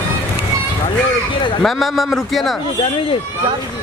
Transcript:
Ma'am ma'am ma'am रुकिए ना। जानवी जी।